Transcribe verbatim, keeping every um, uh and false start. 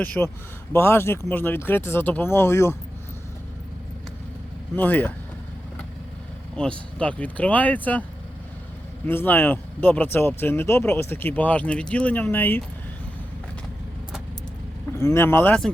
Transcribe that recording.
Що багажник можна відкрити за допомогою ноги. Ось так відкривається. Не знаю, добра це опція, не добра. Ось таке багажне відділення в неї. Не малесеньке.